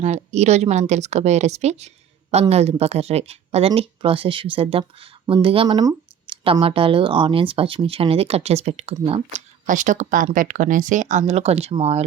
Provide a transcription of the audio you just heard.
ఈరోజు మనం తెలుసుకోబోయే రెసిపీ బంగాళదుంప కర్రీ. పదండి ప్రాసెస్ చూసేద్దాం. ముందుగా మనం టమాటాలు, ఆనియన్స్, పచ్చిమిర్చి అనేది కట్ చేసి పెట్టుకుందాం. ఫస్ట్ ఒక పాన్ పెట్టుకునేసి అందులో కొంచెం ఆయిల్.